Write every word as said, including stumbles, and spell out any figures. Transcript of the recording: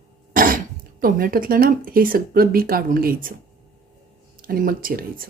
टोमॅटोतलं ना हे सगळं बी काढून घ्यायचं आणि मग चिरायचं.